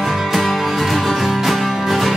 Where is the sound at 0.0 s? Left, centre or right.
Centre.